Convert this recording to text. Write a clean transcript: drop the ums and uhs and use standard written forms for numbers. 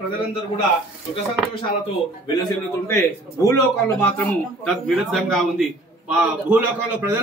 ప్రజలందరూ కూడా సుఖ సంతోషాలతో విలసిల్లుతుంటే భూలోకంలో మాత్రము తద్విరుద్ధంగా ఉంది. భూలోకంలో ప్రజలు.